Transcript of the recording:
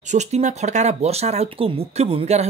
स्वस्तिमा खड्का र वर्षा राउतको मुख्य भूमिका।